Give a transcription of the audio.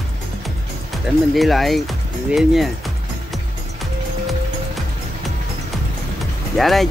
Để mình đi lại review nha. Dạ đây.